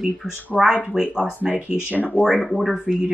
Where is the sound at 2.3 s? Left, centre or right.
Centre.